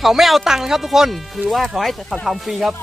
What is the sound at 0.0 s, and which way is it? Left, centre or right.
Speech, centre.